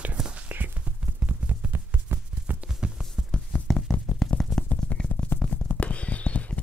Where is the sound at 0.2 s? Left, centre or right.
Centre.